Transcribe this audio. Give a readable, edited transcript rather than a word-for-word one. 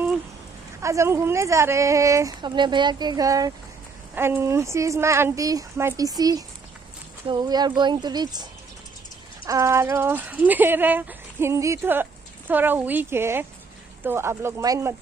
आज हम घूमने जा रहे हैं अपने भैया के घर and she is my aunty, my PC. So we are going to reach. और मेरा हिंदी थोड़ा वीक है, तो आप लोग माइंड मत।